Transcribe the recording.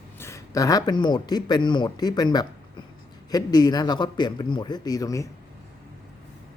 แต่ถ้าเป็นโหมดที่เป็นแบบ HD นะ เราก็เปลี่ยนเป็นโหมด HD ตรงนี้